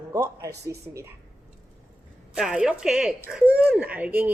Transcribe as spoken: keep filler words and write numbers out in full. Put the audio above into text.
거 알 수 있습니다. 자, 이렇게 큰 알갱이.